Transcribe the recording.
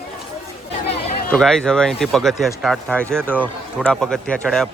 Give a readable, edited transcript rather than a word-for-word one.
તો ગાઈઝ, હવે અહીંથી પગથિયા સ્ટાર્ટ થાય છે, તો થોડા પગથિયા ચડ્યા.